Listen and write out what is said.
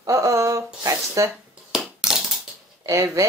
Oo, kaçtı. Evet.